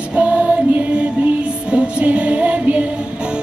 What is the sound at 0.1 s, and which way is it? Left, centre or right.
Music, right.